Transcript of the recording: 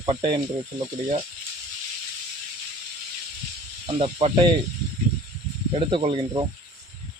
பட்டை என்று சொல்லக்கூடிய அந்த பட்டையை எடுத்துக்கொள்கின்றோம்.